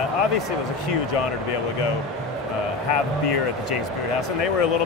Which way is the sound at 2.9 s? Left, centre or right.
Left.